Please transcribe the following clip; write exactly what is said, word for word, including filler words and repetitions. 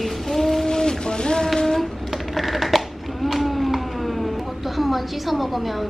그리고 이거는 음, 이것도 한번 씻어 먹으면.